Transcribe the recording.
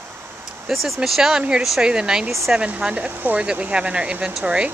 This is Michelle. I'm here to show you the 97 Honda Accord that we have in our inventory.